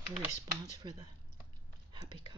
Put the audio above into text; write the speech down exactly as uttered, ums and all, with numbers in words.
A response for the happy.